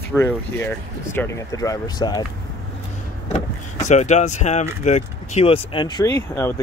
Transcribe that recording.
Through here, starting at the driver's side. So it does have the keyless entry with the